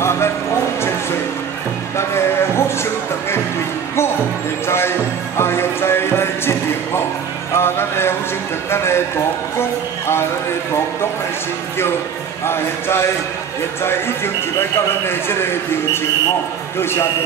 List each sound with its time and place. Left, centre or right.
0.0 s a sound: left
2.0 s music: left
4.6 s music: left
7.5 s a man's voice: left
12.4 s a man's voice: left